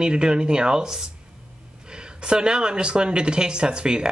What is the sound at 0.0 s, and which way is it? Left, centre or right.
Speech, right.